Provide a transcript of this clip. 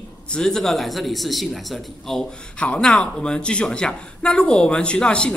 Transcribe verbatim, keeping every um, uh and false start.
只是这个染色体是性染色体 O。好，那我们继续往下。那如果我们学到性。